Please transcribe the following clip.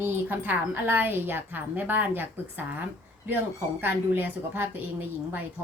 มีคำถามอะไรอยากถามแม่บ้านอยากปรึกษาเรื่องของการดูแลสุขภาพตัวเองในหญิงวัยท